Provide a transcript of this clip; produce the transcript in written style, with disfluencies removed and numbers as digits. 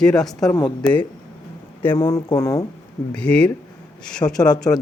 যে রাস্তার মধ্যে তেমন কোনো ভিড় সচরাচর।